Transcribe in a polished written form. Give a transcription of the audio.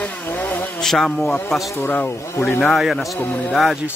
Chamo a pastoral culinária nas comunidades.